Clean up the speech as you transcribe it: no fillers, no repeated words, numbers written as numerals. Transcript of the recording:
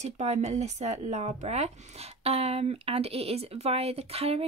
By Melissa Labre, and it is via the colouring.